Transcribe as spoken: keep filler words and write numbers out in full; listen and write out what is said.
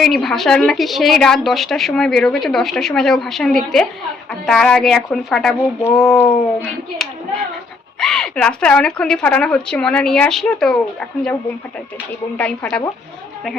ভাসান নাকি সেই রাত দশটার সময় বেরোবে, তো দশটার সময় যাবো ভাসান দেখতে। আর তার আগে এখন ফাটাবো বোম। রাস্তায় অনেকক্ষণ দিয়ে ফাটানো হচ্ছে, মনা নিয়ে আসলো, তো এখন যাবো বোম ফাটাতে। এই বোমটা আমি ফাটাবো। এখানে।